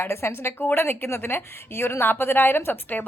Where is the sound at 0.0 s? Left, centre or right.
Left.